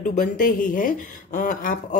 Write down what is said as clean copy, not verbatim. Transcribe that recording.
बनते ही है। आप।